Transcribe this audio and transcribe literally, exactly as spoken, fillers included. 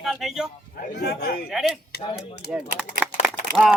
નિકાલ થઈ ગયો. રેડી?